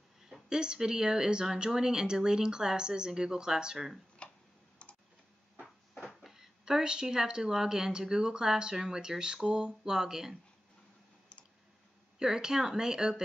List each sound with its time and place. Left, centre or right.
0.5 s speech: centre
4.2 s tick-tock: left
6.3 s a sound: centre
7.2 s speech: centre
12.2 s speech: centre